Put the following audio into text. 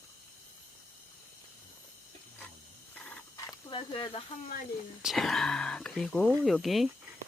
그래도 한 마리는. 자, 그리고 여기.